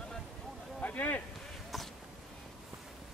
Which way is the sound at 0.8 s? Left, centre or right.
Left.